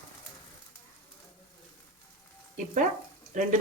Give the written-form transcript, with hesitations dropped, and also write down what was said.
இப்போ 2.